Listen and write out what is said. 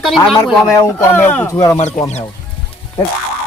હા, મારે કોમ હે, હું કોમ હે પૂછું યાર, મારે કોમ હે.